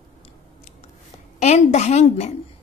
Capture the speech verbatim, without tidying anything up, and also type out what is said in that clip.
And the Hanged Man.